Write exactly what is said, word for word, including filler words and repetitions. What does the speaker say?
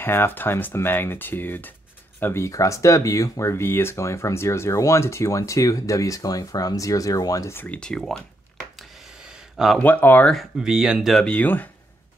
Half times the magnitude of V cross W, where V is going from zero, zero, one to two, one, two, W is going from zero, zero, one to three, two, one. Uh, what are V and W?